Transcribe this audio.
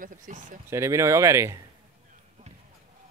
Saab sisse. See oli minu jogeri.